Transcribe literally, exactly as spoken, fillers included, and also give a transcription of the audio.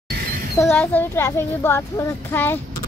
तो गाइस अभी ट्रैफिक भी बहुत हो रखा है।